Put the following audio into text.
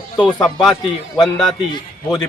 तो सब्बाती वंदाती बोधी.